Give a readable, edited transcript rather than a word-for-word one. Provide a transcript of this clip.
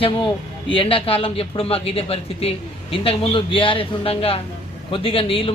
ఈ ఎండాకాలం ఎప్పుడు మాకు ఇదే పరిస్థితి. ఇంతకుముందు బీఆర్ఎస్ ఉండగా కొద్దిగా నీళ్లు.